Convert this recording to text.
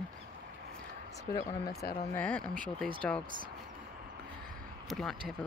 So we don't want to miss out on that. I'm sure these dogs would like to have a